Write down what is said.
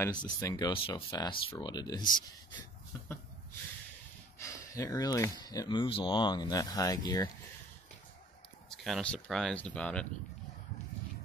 Why does this thing go so fast for what it is? It moves along in that high gear. I was kind of surprised about it.